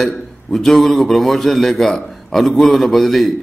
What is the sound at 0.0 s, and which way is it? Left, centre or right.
A man's voice, centre.